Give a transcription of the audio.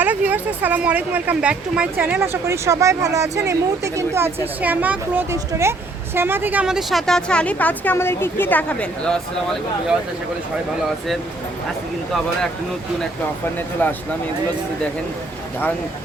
Hello viewers, আসসালামু আলাইকুম, welcome back to my channel. আশা করি সবাই ভালো আছেন। এই মুহূর্তে কিন্তু আছি শ্যামা ক্লথ স্টোরে। শ্যামা থেকে আমাদের সাথে আছে আলিফ। আজকে আমাদেরকে কি দেখাবেন? হ্যালো, আসসালামু আলাইকুম ভিউয়ার্স, আশা করি সবাই ভালো আছেন। আজকে কিন্তু আবার একটা নতুন একটা অফার নিয়ে চলে আসলাম। এগুলো কিন্তু দেখেন ধান।